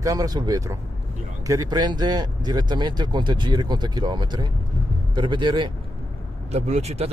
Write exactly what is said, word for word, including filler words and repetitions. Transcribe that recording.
Camera sul vetro che riprende direttamente il contagiri, contachilometri per vedere la velocità.